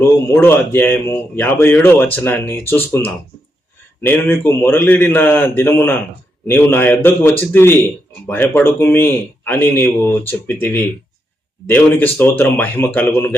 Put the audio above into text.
3వ అధ్యాయము 57వ వచనాన్ని చూసుకుందాం. నేను నీకు మొరలిడిన దినమున నీవు నా యొద్దకు వచ్చితివి, భయపడకుమి అని నీవు చెప్పితివి. దేవునికి స్తోత్రం, మహిమ కలుగును.